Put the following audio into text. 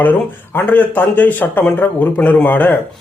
அன்றைய தஞ்சை சட்டமன்ற உறுப்பினருமான.